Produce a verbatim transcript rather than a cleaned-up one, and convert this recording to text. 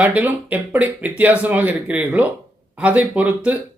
காட்டிலும் எப்படி வித்தியாசமாக இருக்கிறீர்களோ அதை பொறுத்து.